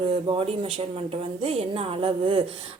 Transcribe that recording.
பாடி measurement வந்து என்ன அளவு.